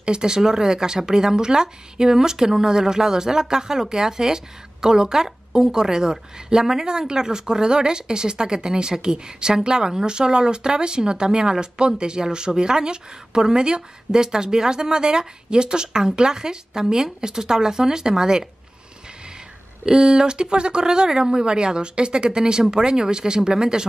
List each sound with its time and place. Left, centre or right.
0.0 s a woman's voice: right
19.9 s a woman's voice: right